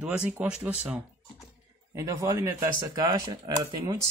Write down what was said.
Duas em construção. Ainda vou alimentar essa caixa, ela tem muitos.